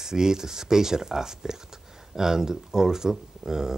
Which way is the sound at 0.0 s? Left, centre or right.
Centre.